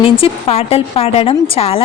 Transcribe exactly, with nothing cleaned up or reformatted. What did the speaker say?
నుంచి పాటలు పాడడం చాలా.